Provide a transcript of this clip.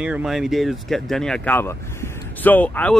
Here in Miami-Dade is Danny Acaba. So I